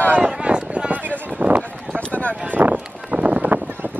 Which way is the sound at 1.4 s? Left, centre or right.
Right.